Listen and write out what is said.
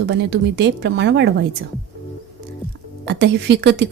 हिशोबाने तुम्ही ते प्रमाण वाढवायचं. आता हे फिकं.